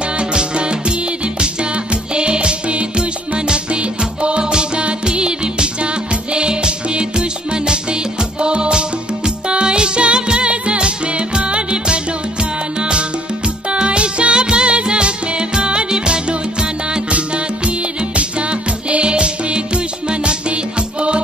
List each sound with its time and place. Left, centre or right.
0.2 s music: right
4.5 s music: right
13.7 s music: right
17.6 s music: right